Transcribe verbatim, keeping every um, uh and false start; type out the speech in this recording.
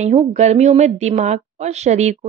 हूँ गर्मियों में दिमाग और शरीर को।